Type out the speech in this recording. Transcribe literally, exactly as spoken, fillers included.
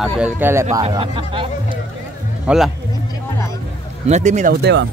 ¿Qué le pasa? Hola. No es tímida usted, va.